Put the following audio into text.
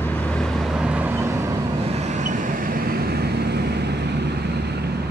(no speech)